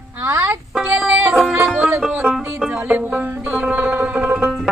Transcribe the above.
আজকেলে ছাগল বন্দি জলে বন্দি মাছ।